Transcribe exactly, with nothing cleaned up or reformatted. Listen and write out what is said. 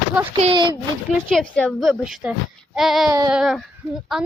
Трошки відключився, вибачте. Е, а.